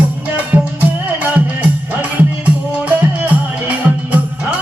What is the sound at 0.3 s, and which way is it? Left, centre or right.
Music, centre.